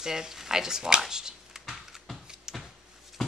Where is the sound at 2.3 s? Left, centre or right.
Centre.